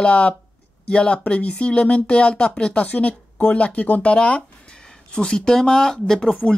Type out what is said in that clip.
Y a las previsiblemente altas prestaciones con las que contará su sistema de